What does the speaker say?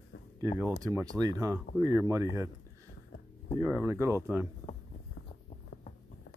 Gave you a little too much lead, huh? Look at your muddy head. You're having a good old time.